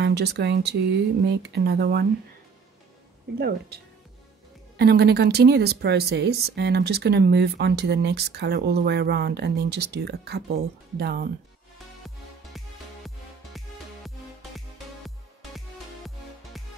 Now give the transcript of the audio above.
I'm just going to make another one below it. And I'm going to continue this process, and I'm just going to move on to the next color all the way around and then just do a couple down.